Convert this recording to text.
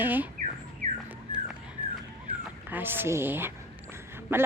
Kasi.